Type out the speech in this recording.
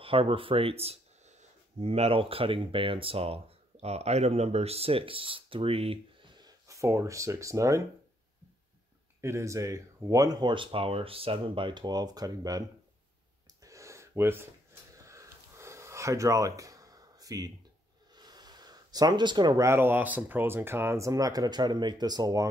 Harbor Freight's metal cutting bandsaw. Item number 63469. It is a 1 horsepower 7x12 cutting bed with hydraulic feed. So I'm just going to rattle off some pros and cons. I'm not going to try to make this a long